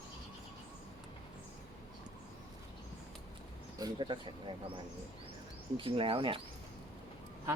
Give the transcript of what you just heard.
ตัวนี้ก็จะแข็งแรงประมาณนี้ จริงๆแล้วเนี่ย